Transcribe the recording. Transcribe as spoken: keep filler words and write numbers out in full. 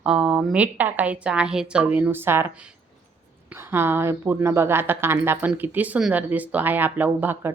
मीठ टाकायचं आहे चवीनुसार. हा पूर्ण बघा आता कांदा पण किती सुंदर दिसतो आहे आपला उभा कट.